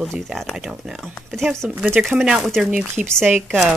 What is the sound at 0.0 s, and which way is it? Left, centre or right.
Speech, centre.